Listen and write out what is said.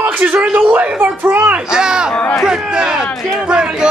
Boxes are in the way of our prime! Yeah! Brick them! Brick